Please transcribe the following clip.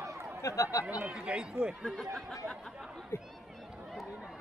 Tiga itu.